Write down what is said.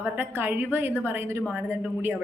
അവരുടെ കഴിവ് എന്ന് പറയുന്നൊരു മാനദണ്ഡം കൂടി അവിടെ.